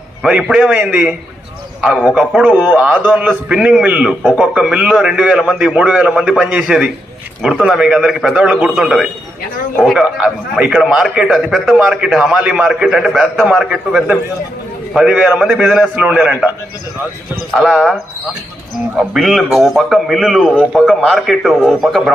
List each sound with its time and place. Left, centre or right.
0.2 s a man's voice: centre
2.3 s a man's voice: centre
17.6 s a man's voice: centre
18.9 s a man's voice: centre
20.5 s a man's voice: centre
20.9 s a man's voice: centre